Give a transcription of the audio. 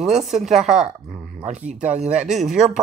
Listen to her. I keep telling you that, dude. If you're